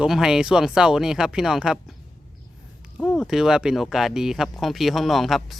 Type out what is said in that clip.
สมให้ช่วงเช้านี่ครับพี่น้องครับ โอ้ถือว่าเป็นโอกาสดีครับของพี่ของน้องครับ